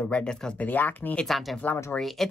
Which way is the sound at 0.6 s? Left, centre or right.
Left.